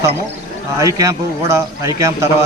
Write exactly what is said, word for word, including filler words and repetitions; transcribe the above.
I camp కూడా, I camp తర్వాత.